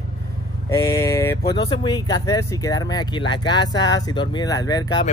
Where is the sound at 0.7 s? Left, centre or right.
Centre.